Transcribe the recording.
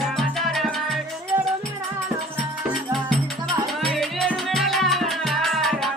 ఏడు మేడలు.